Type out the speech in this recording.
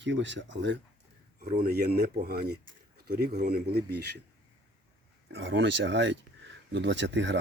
Хотілося, але грони є непогані. Вторік грони були більші. Грони сягають до 20 грам.